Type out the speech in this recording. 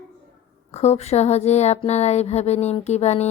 খুব সহজে আপনারা এইভাবে নিমকি বানিয়ে।